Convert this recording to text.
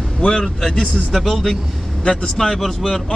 Where this is the building that the snipers were.